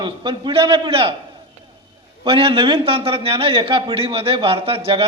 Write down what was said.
पण पिढ्या ना पिढ्या. पण ह्या नवीन तंत्रज्ञान एका पिढीमध्ये भारतात जगात.